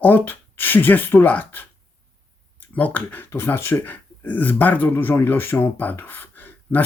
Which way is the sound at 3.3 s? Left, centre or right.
Left.